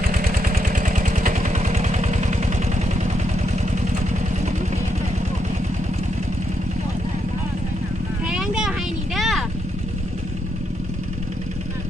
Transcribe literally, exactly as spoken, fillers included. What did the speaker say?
แพงเด้อให้นี่เด้อ.